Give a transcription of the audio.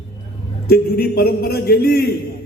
ते जुनी परंपरा गेली.